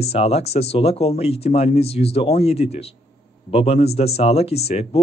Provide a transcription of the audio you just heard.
Sağlaksa solak olma ihtimaliniz %17'dir. Babanız da sağlak ise bu